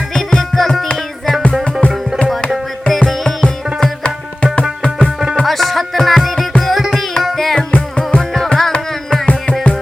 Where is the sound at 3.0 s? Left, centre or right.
Centre.